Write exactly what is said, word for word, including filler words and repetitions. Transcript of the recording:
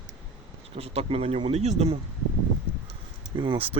Скажу так, ми на ньому не їздимо. Він у нас стоїть.